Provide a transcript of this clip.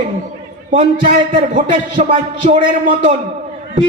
পঞ্চায়েতের ভোটের সময় চোরের মতন।